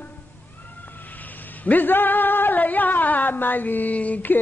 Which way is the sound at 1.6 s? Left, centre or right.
Left.